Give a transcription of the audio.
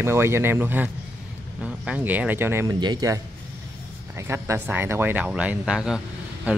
Em quay cho anh em luôn ha. Đó, bán rẻ lại cho anh em mình dễ chơi. Tại khách ta xài ta quay đầu lại người ta có.